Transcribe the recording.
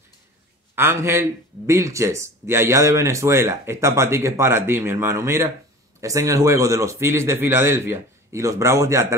Ángel Vilches, de allá de Venezuela. Esta patica es para ti, mi hermano. Mira, es en el juego de los Phillies de Filadelfia y los Bravos de Atlanta.